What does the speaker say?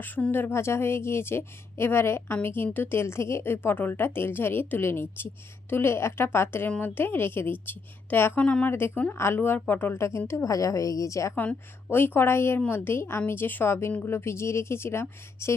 সুন্দর ভাজা হয়ে গিয়েছে। এবারে আমি কিন্তু তেল থেকে ওই পটলটা তেল ঝারিয়ে তুলে নিচ্ছি, তুলে একটা পাত্রের মধ্যে রেখে দিচ্ছি। তো এখন আমার দেখুন আলু আর পটলটা কিন্তু ভাজা হয়ে গিয়েছে। এখন ওই কড়াইয়ের মধ্যেই আমি যে সয়াবিনগুলো ভিজিয়ে রেখেছিলাম সেই